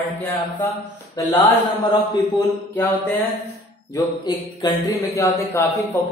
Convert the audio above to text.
क्या है आपका, the large number of people क्या होते हैं, जो एक कंट्री में क्या होते हैं, काफी।